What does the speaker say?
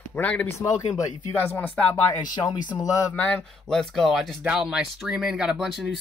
We're not going to be smoking, but if you guys want to stop by and show me some love, man, let's go. I just dialed my stream in, got a bunch of new